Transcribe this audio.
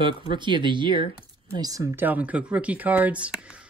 Cook Rookie of the Year. Nice, some Dalvin Cook rookie cards.